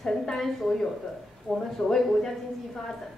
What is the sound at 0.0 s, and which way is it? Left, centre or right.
A woman's voice, centre.